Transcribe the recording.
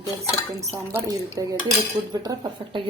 ಸೊಪ್ಪಿನ ಸಾಂಬಾರು ಈ ರೀತಿಯಾಗೈತಿ. ಇದು ಕುದ್ಬಿಟ್ರೆ ಪರ್ಫೆಕ್ಟಾಗಿ.